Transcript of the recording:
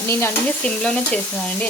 నేను అన్ని సిమ్లోనే చేస్తున్నానండి.